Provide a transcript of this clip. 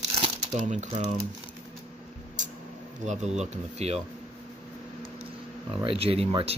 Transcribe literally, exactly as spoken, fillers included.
Bowman Chrome. Love the look and the feel. All right, J D Martinez.